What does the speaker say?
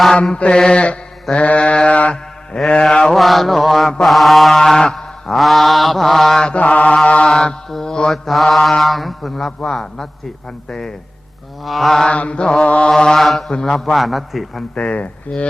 Bhanti te evarūpā ābādhā. Buddhaṃ พึงรับว่า Natthi bhante. Khandho พึงรับว่า Natthi bhante.